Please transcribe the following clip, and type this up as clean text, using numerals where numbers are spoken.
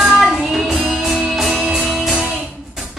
Me.